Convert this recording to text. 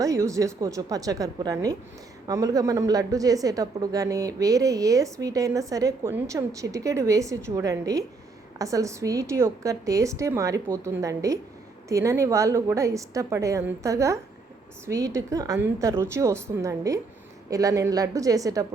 Use చేసుకోవచ్చు పచ్చకర్పూరాన్ని. మామూలుగా మనం లడ్డు చేసేటప్పుడు కానీ వేరే ఏ స్వీట్ అయినా సరే కొంచెం చిటికెడు వేసి చూడండి, అసలు స్వీట్ యొక్క టేస్టే మారిపోతుందండి. తినని వాళ్ళు కూడా ఇష్టపడే అంతగా స్వీట్కు అంత రుచి వస్తుందండి. ఇలా నేను లడ్డు చేసేటప్పుడు.